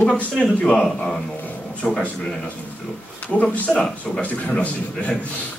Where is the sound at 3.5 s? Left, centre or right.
Left.